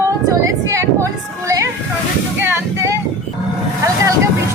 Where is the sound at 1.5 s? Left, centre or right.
Right.